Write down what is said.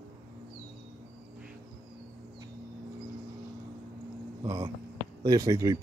They just need to be